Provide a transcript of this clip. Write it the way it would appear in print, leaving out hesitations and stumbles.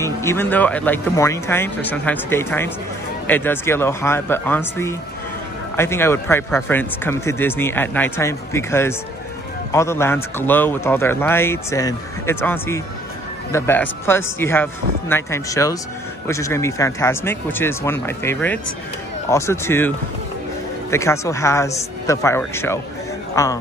Even though I like the morning times or sometimes the daytimes, it does get a little hot, but honestly, I think I would probably preference coming to Disney at nighttime because all the lands glow with all their lights and it's honestly the best. Plus you have nighttime shows, which is going to be Fantasmic, which is one of my favorites. Also too, the castle has the fireworks show.